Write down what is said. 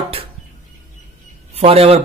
Forever.